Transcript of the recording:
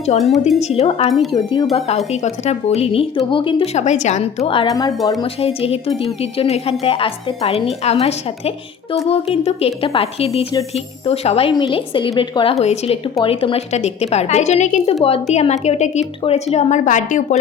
জন্মদিন ছিল, আমি যদিও বা কাউকে এই কথাটা বলিনি, তবুও কিন্তু সবাই জানতো। আর আমার বরমশাই যেহেতু ডিউটির জন্য এখানটায় আসতে পারেনি আমার সাথে, তবুও কিন্তু কেকটা পাঠিয়ে দিয়েছিল ঠিক। তো সবাই মিলে সেলিব্রেট করা হয়েছিল, একটু পরেই তোমরা সেটা দেখতে পারবে। তাই জন্য কিন্তু বদ্দি আমাকে ওটা গিফট করেছিল আমার বার্থডে।